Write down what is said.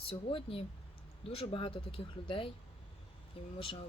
Сьогодні дуже багато таких людей, і ми можемо.